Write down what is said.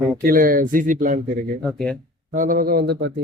கீழே CC plant இருக்கு. Okay. அந்த பக்கம் வந்து.